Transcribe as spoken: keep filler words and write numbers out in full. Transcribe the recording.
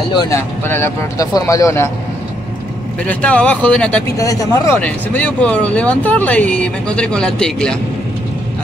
Lona, para la plataforma lona. Pero estaba abajo de una tapita de estas marrones. Se me dio por levantarla y me encontré con la tecla.